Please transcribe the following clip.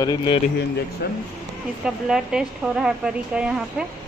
परी ले रही है इंजेक्शन। इसका ब्लड टेस्ट हो रहा है परी का यहाँ पे।